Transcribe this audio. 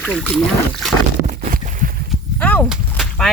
ส่งขึ้นยาว เอ้า ไป